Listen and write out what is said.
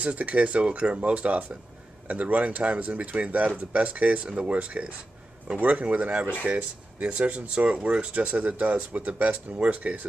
This is the case that will occur most often, and the running time is in between that of the best case and the worst case. When working with an average case, the insertion sort works just as it does with the best and worst cases.